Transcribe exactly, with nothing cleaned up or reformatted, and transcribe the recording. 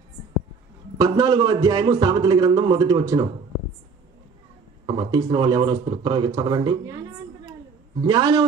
పద్నాలుగో అధ్యాయము సామెతల గ్రంథం మొదటి వచనం. అమ్మ తీసిన వాళ్ళు ఎవరు వస్తారు? త్వరగా చదవండి. జ్ఞానం.